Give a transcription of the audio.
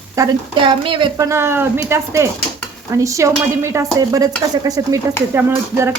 कारण त्या मेव्यात पण मीठ असते आणि शेवमध्ये मीठ असते, बरेच कशा कशात मीठ असते, त्यामुळे जरा.